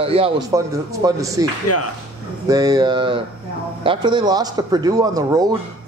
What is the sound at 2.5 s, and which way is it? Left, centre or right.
A man's voice, centre.